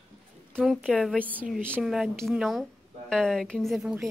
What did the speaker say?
Donc voici le schéma bilan que nous avons réalisé.